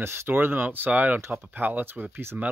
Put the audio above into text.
Store them outside on top of pallets with a piece of metal.